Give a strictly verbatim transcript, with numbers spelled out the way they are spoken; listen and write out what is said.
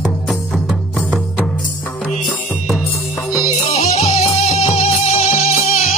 (no speech)